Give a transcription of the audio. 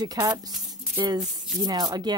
of Cups is, you know, again,